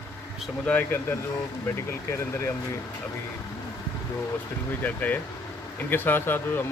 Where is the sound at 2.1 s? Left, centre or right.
Left.